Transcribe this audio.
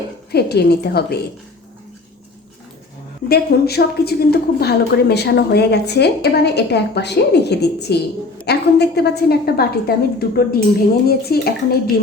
ফেটিয়ে নিতে হবে। দেখুন, সব কিছু কিন্তু খুব ভালো করে মেশানো হয়ে গেছে। এবারে এটা এক পাশে রেখে দিচ্ছি। এখন দেখতে পাচ্ছেন একটা বাটিতে আমি দুটো ডিম ভেঙে নিয়েছি। এখন এই ডিম